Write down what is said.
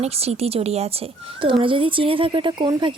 অনেক স্মৃতি জড়িয়ে আছে। তোমরা যদি চিনে থাকো এটা কোন পাখি।